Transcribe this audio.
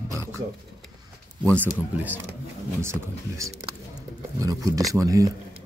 Back. One second, please. One second, please. I'm gonna put this one here.